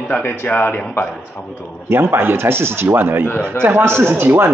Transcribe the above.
大概加200差不多。 200也才40几万而已，再花40几万。